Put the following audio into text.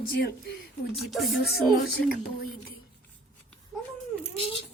Уди плюс ножик блейды.